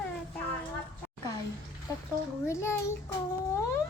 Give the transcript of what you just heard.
Kay. Tato. Gulay ko.